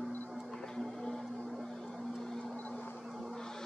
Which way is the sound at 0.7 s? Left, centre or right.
Centre.